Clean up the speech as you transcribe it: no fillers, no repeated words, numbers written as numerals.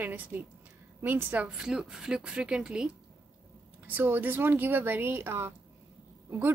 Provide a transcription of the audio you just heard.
Means frequently. So this won't give a very good